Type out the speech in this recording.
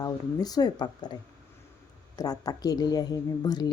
आवरून मी स्वयंपाक करेन. तर आता केलेली आहे मी भरली.